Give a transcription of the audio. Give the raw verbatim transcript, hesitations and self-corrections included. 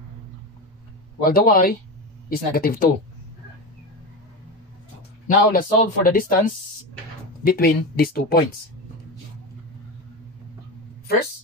while the y is negative two. Now let's solve for the distance between these two points. First,